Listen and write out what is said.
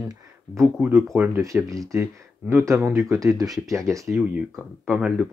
Beaucoup de problèmes de fiabilité, notamment du côté de chez Pierre Gasly, où il y a eu quand même pas mal de